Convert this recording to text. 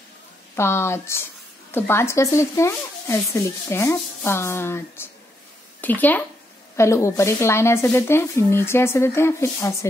5। तो 5 कैसे लिखते हैं? ऐसे लिखते हैं 5। ठीक है, पहले ऊपर एक लाइन ऐसे देते हैं, फिर नीचे ऐसे देते हैं, फिर ऐसे।